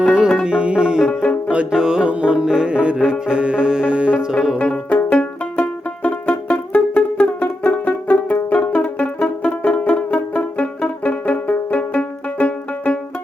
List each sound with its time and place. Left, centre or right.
0.0 s music: centre
4.5 s music: left